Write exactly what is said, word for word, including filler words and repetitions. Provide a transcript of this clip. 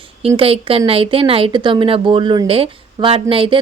ఇంకా ఇక్కడనైతే నైట్ తోమిన బోళ్ళు ఉండే వాటినైతే.